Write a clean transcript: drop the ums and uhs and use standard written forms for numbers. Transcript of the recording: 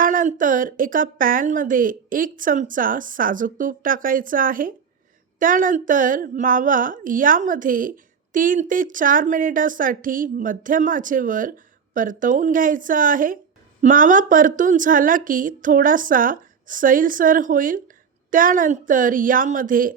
त्यानंतर एका पॅनमध्ये 1 चमचा साजूक तूप टाकायचं आहे. त्यानंतर मावा यामध्ये 3 ते 4 मिनिटासाठी मध्यम आचेवर परतवून घ्यायचा आहे. मावा परतून झाला की थोडासा सैलसर होईल. त्यानंतर यामध्ये